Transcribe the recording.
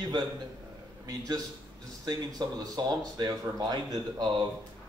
Even, I mean, just singing some of the songs today, I was reminded of